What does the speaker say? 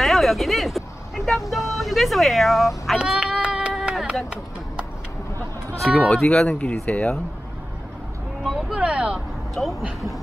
여기는 행담도 휴게소예요. 안전 조건. 지금 어디 가는 길이세요? 먹으러요.